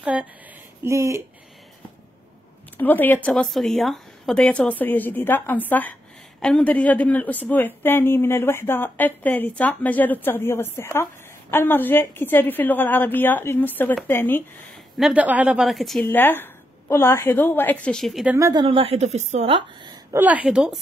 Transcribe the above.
للوضعية التواصلية، وضعية تواصلية جديدة أنصح، المندرجة ضمن الأسبوع الثاني من الوحدة الثالثة، مجال التغذية والصحة. المرجع كتابي في اللغة العربية للمستوى الثاني. نبدأ على بركة الله. ألاحظ وأكتشف. إذا ماذا نلاحظ في الصورة؟ نلاحظ.